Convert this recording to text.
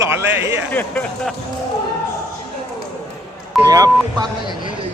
หลอนเลยไอ้เหี้ย ครับ ปั้นมาอย่างนี้เลย